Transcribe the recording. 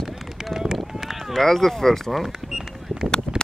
That's the first one.